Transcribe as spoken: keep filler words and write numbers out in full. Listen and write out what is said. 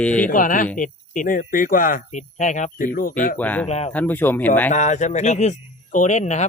ปีกว่านะ โอเค ติดติด นี่ปีกว่า ติดใช่ครับ ติดลูกแล้ว ปีกว่า ติดลูกแล้ว ท่านผู้ชมเห็นไหม ต่อตาใช่ไหมครับ นี่คือโกลเด้นนะครับ